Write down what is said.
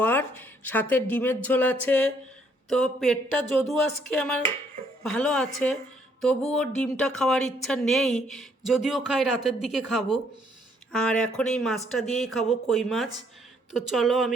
আর সাথে ডিমের ঝোল আছে। তো পেটটা যদিও আজকে আমার ভালো আছে, তবুও ডিমটা খাওয়ার ইচ্ছা নেই, যদিও খাই রাতের দিকে খাবো। আর এখন এই মাছটা দিয়েই খাবো, কই মাছ। তো চলো আমি।